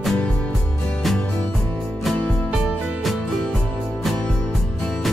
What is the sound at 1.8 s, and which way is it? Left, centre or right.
Music, centre.